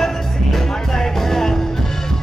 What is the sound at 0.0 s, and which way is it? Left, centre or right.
Music, centre.